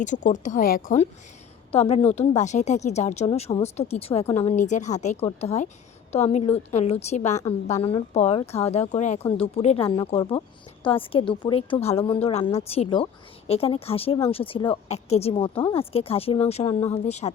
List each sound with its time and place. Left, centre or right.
0.0 s a woman's voice: left